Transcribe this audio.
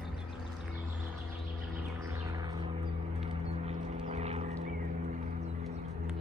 (no speech)